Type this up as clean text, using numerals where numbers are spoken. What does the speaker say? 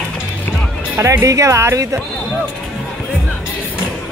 अरे ठीक है, बाहर भी तो।